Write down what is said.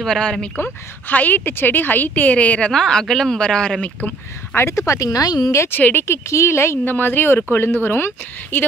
வர ஆரம்பிக்கும். செடி ஹைட் ஏற ஏற தான் அகலம் வர ஆரம்பிக்கும். அடுத்து பார்த்திங்கன்னா இங்கே செடிக்கு கீழே இந்த மாதிரி ஒரு கொழுந்து வரும். இது